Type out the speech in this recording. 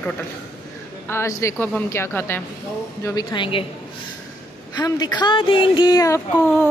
Total. आज देखो अब हम क्या खाते हैं, जो भी खाएंगे हम दिखा देंगे आपको।